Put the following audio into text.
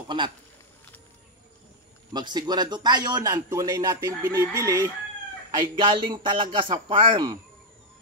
Coconut. Magsigurado tayo na ang tunay nating binibili ay galing talaga sa farm.